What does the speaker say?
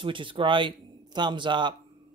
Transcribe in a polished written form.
Which is great. Thumbs up.